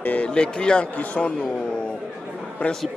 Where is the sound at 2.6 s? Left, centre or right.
Left.